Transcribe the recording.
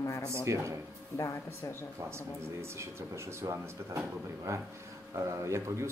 Моя работа. Свіжа. Да, это свежая Клас, мені работа. здається, що треба щось у Анни спитати Бобрів. Як продюсер.